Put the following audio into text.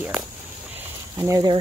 Here. I know they're